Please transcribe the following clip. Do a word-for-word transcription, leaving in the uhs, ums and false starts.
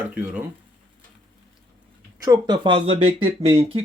Çıkartıyorum. Çok da fazla bekletmeyin ki.